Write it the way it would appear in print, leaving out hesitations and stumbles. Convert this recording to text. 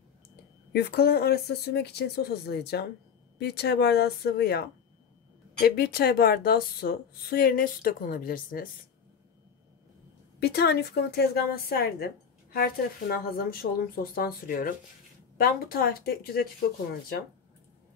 Yufkaların arasına sürmek için sos hazırlayacağım. 1 çay bardağı sıvı yağ ve 1 çay bardağı su. Su yerine süt de kullanabilirsiniz. Bir tane yufkamı tezgahıma serdim. Her tarafına hazırlamış olduğum sostan sürüyorum. Ben bu tarifte 3 adet yufka kullanacağım.